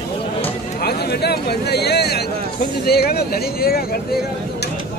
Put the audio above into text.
हाँ तो बेटा मसला ये खुद देगा ना, धनी देगा, घर देगा।